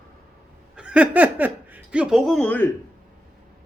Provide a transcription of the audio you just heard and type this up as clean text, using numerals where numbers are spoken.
그 복음을.